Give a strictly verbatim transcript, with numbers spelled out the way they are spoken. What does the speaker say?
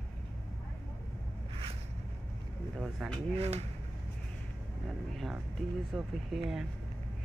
Those are new. Then we have these over here.